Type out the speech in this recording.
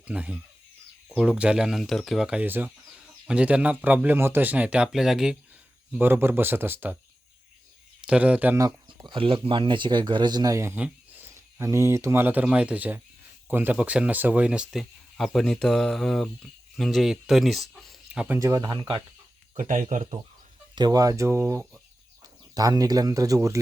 नाही. खोडूक झाल्यानंतर किंवा काही असं म्हणजे त्यांना प्रॉब्लेम होतच नाही, ते आपल्या जागी बरोबर बसत असतात. तर त्यांना अलग मांडण्याची काही गरज नाही आहे. आणि तुम्हाला तर माहीतच आहे, कोणत्या पक्ष्यांना सवय नसते. आपण इथं म्हणजे तणीस आपण जेव्हा धान कटाई करतो तेव्हा जो धान निघाल्यानंतर जो उरले.